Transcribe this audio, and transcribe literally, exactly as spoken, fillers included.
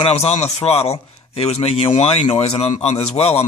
When I was on the throttle, it was making a whining noise, and on, on as well on